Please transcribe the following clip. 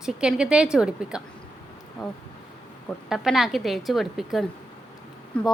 ചിക്കനിക്ക് തേച്ച് പിടിപ്പിക്കാം. ഓ, കുട്ടപ്പനാക്കി തേച്ച് പിടിപ്പിക്കണം.